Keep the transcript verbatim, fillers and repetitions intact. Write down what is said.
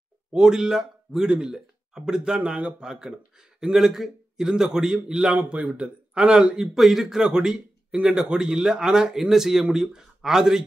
ஓடில்லா வீடும் இல்லை. அப்படித்தான் நாங்கள் பார்க்கணும். எங்களுக்கு இருந்த கொடியும் இல்லாமல் போய்விட்டது. ஆனால் இப்போ இருக்கிற கொடி எங்கண்ட கொடி இல்லை. ஆனால் என்ன செய்ய முடியும்? ஆதரி.